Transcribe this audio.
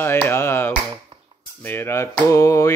आया हूँ, मेरा कोई।